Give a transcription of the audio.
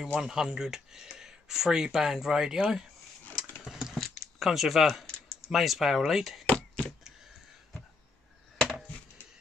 100 3-band radio. Comes with a mains power lead.